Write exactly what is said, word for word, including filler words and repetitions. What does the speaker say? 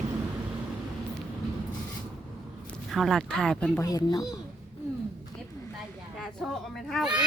เฮาหลักถ่ายเพิ่นบ่เห็นเนาะ อย่าโซ่เอาไม่เท่า.